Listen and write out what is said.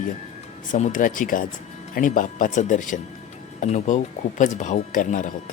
समुद्राची गाज आणि बाप्पाचं दर्शन, अनुभव खूपच भावूक करणारा होता.